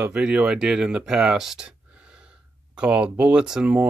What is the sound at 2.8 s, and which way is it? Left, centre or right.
Speech, centre.